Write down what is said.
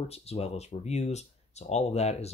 As well as reviews. So all of that is